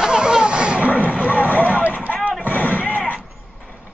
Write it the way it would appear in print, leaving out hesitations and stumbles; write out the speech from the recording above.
Well, it's bound to be dead.